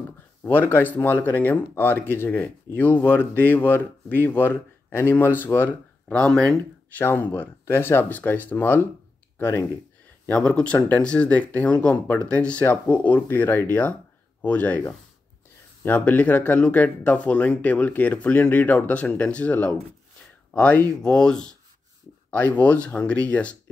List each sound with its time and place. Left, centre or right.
0.4 s speech: left
6.0 s speech: centre
7.0 s speech: left
10.2 s speech: centre